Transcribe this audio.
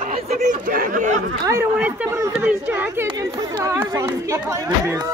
Somebody's jacket. I don't want to step on somebody's jacket. I'm so sorry.